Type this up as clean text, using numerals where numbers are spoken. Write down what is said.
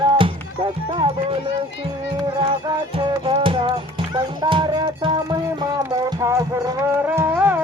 भक्ता बोलेशी रागाचे भरा, भंडाऱ्याचा महिमा मोठा गुरुवरा.